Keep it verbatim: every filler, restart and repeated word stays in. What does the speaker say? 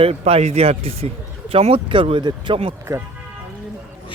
পাশ দিয়ে হাঁটতেছি। চমৎকার ওয়েদার, চমৎকার।